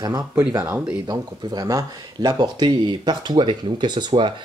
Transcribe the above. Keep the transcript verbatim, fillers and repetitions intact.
Vraiment polyvalente et donc on peut vraiment la porter partout avec nous, que ce soit.